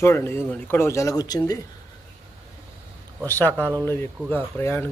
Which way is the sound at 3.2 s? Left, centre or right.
Centre.